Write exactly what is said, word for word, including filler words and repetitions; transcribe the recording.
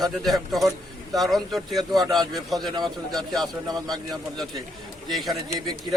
সাথে দেখেন তখন তার অন্তর থেকে দোয়াটা আসবে, ফজর নামাজ পড়তে যাচ্ছে, আসর নামাজ, মাগরিব নামাজ পড়তে যাচ্ছে, যে এখানে যে ব্যক্তিরা।